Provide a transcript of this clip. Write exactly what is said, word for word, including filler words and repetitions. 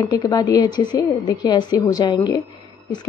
घंटे के बाद ये अच्छे से देखिए ऐसे हो जाएंगे। इसके।